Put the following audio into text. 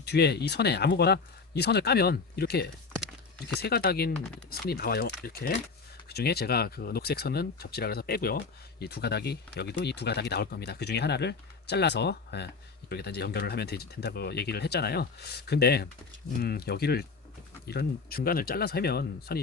뒤에 이 선에 아무거나 이 선을 까면 이렇게 세 가닥인 선이 나와요. 이렇게. 그 중에 제가 그 녹색 선은 접지라 그래서 빼고요. 이 두 가닥이 여기도 이 두 가닥이 나올 겁니다. 그 중에 하나를 잘라서 이쪽에다 이제 연결을 하면 된다고 얘기를 했잖아요. 근데 여기를 이런 중간을 잘라서 하면 선이